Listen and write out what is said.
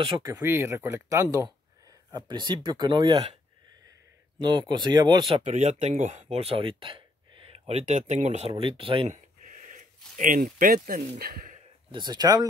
Eso que fui recolectando al principio, que no conseguía bolsa, pero ya tengo bolsa ahorita. Ahorita ya tengo los arbolitos ahí en PET, en desechable.